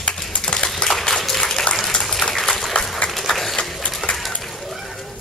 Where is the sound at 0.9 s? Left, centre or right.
Centre.